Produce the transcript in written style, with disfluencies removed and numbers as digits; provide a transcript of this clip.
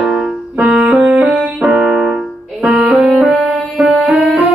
E.